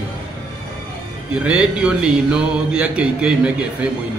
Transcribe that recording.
Iradio ni ino ya KK Mega FM ino.